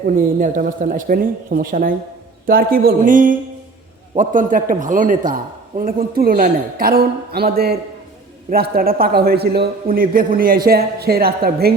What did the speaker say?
উনি নেলটা মাস্তান আসবেনই, সমস্যা নাই। তো আর কি বলবো, উনি অত্যন্ত একটা ভালো নেতা, ওনার কোনো তুলনা নেই। কারণ আমাদের রাস্তাটা পাকা হয়েছিল, উনি বেকুনি এসে সেই রাস্তা ভেঙে।